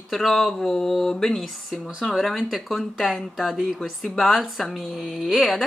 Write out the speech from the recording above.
Trovo benissimo, sono veramente contenta di questi balsami e adesso.